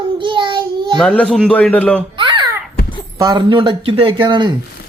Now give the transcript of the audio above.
നല്ല സുന്ദുവായിണ്ടല്ലോ. പറഞ്ഞുകൊണ്ടക്കും തേക്കാനാണ്.